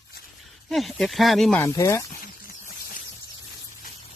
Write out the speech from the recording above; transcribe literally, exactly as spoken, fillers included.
เอ็กห้านี่หมานแท้